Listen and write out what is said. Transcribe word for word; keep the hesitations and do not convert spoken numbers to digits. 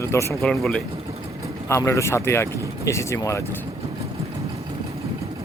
দর্শন করেন বলে আমরা একটু সাথে আঁকি এসেছি মহারাজের।